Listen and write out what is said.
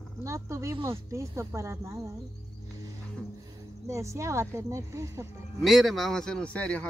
No tuvimos pisto para nada, ¿eh? Deseaba tener pisto, pero... Miren, vamos a hacer un serio.